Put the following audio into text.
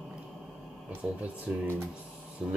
Parce qu'en fait, c'est une.